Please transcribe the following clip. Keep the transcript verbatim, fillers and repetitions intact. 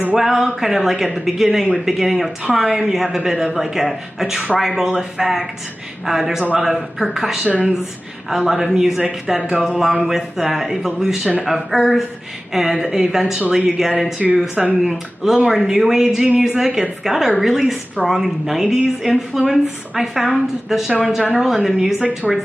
Well, kind of like at the beginning, with Beginning of Time, you have a bit of like a, a tribal effect. Uh, there's a lot of percussions, a lot of music that goes along with the evolution of Earth, and eventually you get into some a little more new agey music. It's got a really strong nineties influence, I found, the show in general and the music towards